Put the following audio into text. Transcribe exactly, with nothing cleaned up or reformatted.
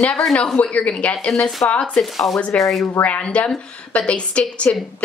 Never know what you're gonna get in this box. It's always very random, but they stick to